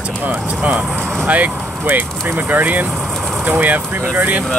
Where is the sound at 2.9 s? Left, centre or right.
Centre.